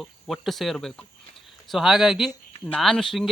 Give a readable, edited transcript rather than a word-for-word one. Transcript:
ಒಟ್ಟು ಸೇರಬೇಕು. ಸೊ ಹಾಗಾಗಿ ನಾನು ಶೃಂಗೇರಿ.